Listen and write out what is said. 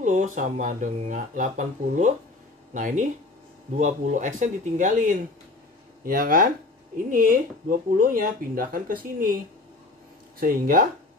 Sama dengan 80. Nah, ini 20x-nya ditinggalin. Ya kan? Ini 20-nya pindahkan ke sini. Sehingga